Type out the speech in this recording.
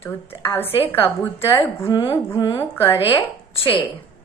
તો આવશે કબૂતર ઘૂ ઘૂ કરે છે.